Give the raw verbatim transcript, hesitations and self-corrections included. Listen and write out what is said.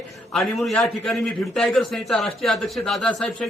आणि म्हणून या ठिकाणी मी भीम टायगर सेनेचा राष्ट्रीय अध्यक्ष दादासाहेब शेख.